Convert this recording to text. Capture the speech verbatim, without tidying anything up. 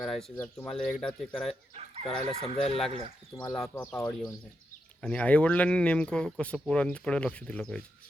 करायची. जर तुम्हाला एकदा ते कराय करायला समजायला लागलं की तुम्हाला आपोआप आवड येऊन जाईल. आणि आईवडिलांनी नेमकं कसं पोरांकडे लक्ष दिलं पाहिजे?